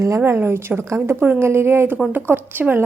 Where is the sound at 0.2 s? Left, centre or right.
Right.